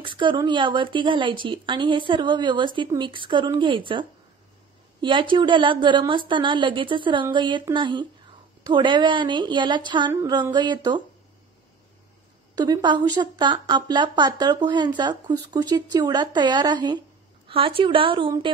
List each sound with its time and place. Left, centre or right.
0.0 s speech: centre
12.5 s a woman's voice: centre